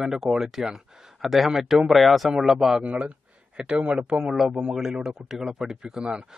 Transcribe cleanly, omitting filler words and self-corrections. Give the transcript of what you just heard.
ക്വാളിറ്റിയാണ്. അദ്ദേഹം ഏറ്റവും പ്രയാസമുള്ള ഭാഗങ്ങൾ ഏറ്റവും എളുപ്പമുള്ള ഉപമകളിലൂടെ കുട്ടികളെ പഠിപ്പിക്കുന്നതാണ്.